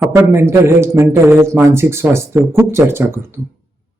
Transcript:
आपण mental health, mental health, मानसिक स्वास्थ्य खूप चर्चा करतो.